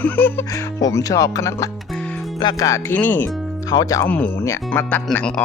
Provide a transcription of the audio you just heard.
ผมชอบขนาดนัก แล้วก็ทีนี้เฮาจะเอาหมูเนี่ยมาตัดหนังออก